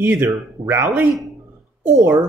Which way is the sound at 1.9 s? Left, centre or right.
Right.